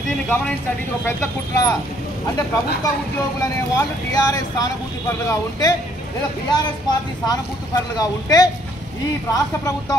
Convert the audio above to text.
దీన్ని గమనించండి, ఇది ఒక పెద్ద కుట్ర. అంటే ప్రభుత్వ ఉద్యోగులు అనే వాళ్ళు టీఆర్ఎస్ సానుభూతి పరులుగా ఉంటే లేదా బీఆర్ఎస్ పార్టీ సానుభూతి పరులుగా ఉంటే ఈ రాష్ట్ర ప్రభుత్వం.